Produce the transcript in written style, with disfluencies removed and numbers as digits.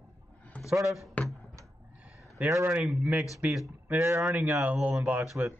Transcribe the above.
Sort of. They are running mixed beast. They are running Alolan box with